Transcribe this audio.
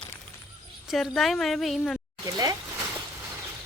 ചെറുതായി മഴ പെയ്യുന്നുണ്ടല്ലേ?